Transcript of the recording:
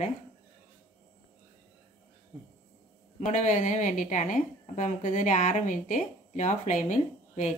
കൂടെ വേകുന്നതിന് വേണ്ടിയിട്ടാണ്. അപ്പോൾ നമുക്കിതൊരു 6 മിനിറ്റ് ലോ ഫ്ലെയിമിൽ.